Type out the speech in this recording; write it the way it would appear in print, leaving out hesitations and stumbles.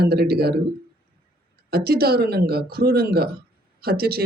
రెడ్డి గారు అతి దారుణంగా, క్రూరంగా హత్య.